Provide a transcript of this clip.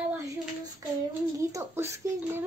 Washroom use करूँगी तो उसके लिए।